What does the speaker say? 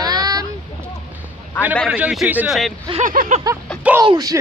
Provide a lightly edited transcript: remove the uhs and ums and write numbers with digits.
I'm better at YouTube than Tim. Bullshit!